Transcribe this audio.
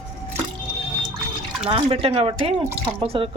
నానబెట్టాం కాబట్టి కంపల్సరీ.